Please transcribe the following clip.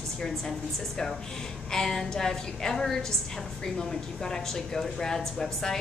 Here in San Francisco. And if you ever just have a free moment, you've got to actually go to Brad's website.